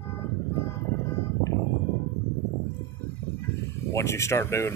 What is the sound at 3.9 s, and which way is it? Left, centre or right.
Speech, left.